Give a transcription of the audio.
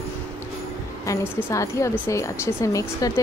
And इसके साथ ही अब इसे अच्छे से मिक्स करते।